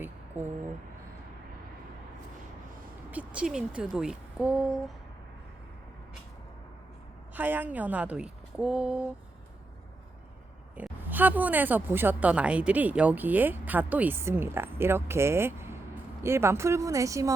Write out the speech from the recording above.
있고 피치민트도 있고 화양연화도 있고 화분에서 보셨던 아이들이 여기에 다 또 있습니다. 이렇게 일반 풀분에 심어.